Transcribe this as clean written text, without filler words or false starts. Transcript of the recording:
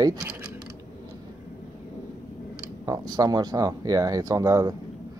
Oh, somewhere. Oh, yeah, it's on the other.